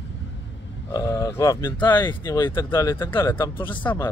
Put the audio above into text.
главмента ихнего и так далее, и так далее. Там то же самое.